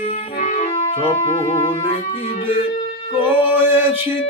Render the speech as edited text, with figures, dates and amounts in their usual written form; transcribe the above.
স্বপনে কি যে কয়েছি।